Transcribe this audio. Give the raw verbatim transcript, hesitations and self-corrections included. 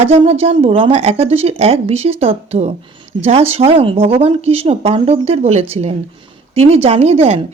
আজ আমরা জানব রমা একাদশীর এক বিশেষ তথ্য, যা স্বয়ং ভগবান কৃষ্ণ পাণ্ডবদের বলেছিলেন। তিনি জানিয়ে দেন।